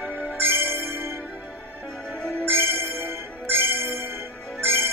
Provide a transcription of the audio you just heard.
(no speech)